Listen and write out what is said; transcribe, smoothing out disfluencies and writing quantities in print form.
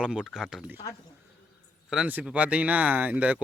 போட்டு காட்டுறேன்டி. ஃப்ரெண்ட்ஸ், இப்போ பார்த்தீங்கன்னா இந்த.